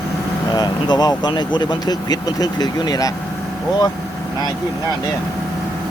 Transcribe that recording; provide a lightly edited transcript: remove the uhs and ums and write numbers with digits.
เออมึงก็เว้ากันให้กูได้บันทึกผิดบันทึกถูกอยู่นี่ละโอ้ยนายทีมงานเด้